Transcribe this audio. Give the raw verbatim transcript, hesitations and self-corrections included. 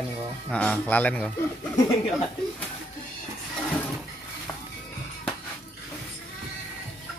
Heeh, kelalen kok.